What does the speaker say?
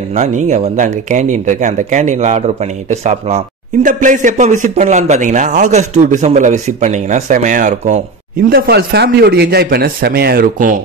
நீங்கள் வந்து அங்கே கேண்டீன் இருக்கு, அந்த கேண்டீனில் ஆர்டர் பண்ணிக்கிட்டு சாப்பிடலாம். இந்த பிளேஸ் எப்போ விசிட் பண்ணலாம்னு பார்த்தீங்கன்னா ஆகஸ்ட் டு டிசம்பர்ல விசிட் பண்ணீங்கன்னா செமையா இருக்கும். இந்த ஃபால்ஸ் ஃபேமிலியோட என்ஜாய் பண்ண செமையா இருக்கும்.